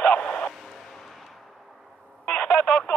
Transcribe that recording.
Mistä.